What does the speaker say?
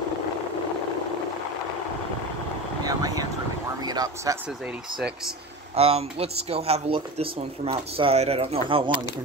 Yeah, my hand's really warming it up, so that says 86. Let's go have a look at this one from outside. I don't know how long you can